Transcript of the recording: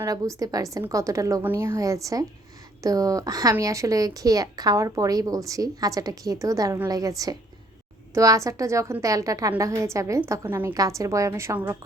আপনারা বুঝতে পারছেন কতটা লোভনীয় হয়েছে। তো আমি আসলে খাওয়ার পরেই বলছি, আচারটা খেতেও দারুণ লেগেছে। তো আচারটা যখন তেলটা ঠান্ডা হয়ে যাবে তখন আমি কাচের বয়ামে সংরক্ষণ।